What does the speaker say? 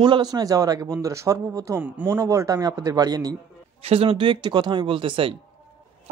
মূল আলোচনায় যাওয়ার আগে বন্ধুরা, সর্বপ্রথম মনোবলটা আমি আপনাদের বাড়িয়ে নিই, সেজন্য দু একটি কথা আমি বলতে চাই।